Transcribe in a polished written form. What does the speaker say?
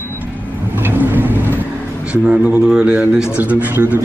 Şimdi ben de bunu böyle yerleştirdim. Şuraya da